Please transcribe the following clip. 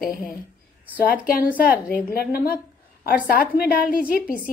हैं। स्वाद के अनुसार रेगुलर नमक और साथ में डाल दीजिए पिसी।